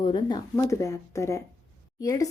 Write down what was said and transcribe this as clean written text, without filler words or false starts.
ಅವರನ್ನ ಮದುವೆ ಆಗ್ತಾರೆ.